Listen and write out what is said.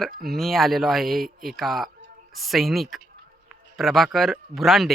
मी आलेलो आहे एका सैनिक प्रभाकर बुरांडे.